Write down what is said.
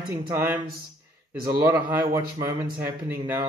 Exciting times. There's a lot of HiWatch moments happening now.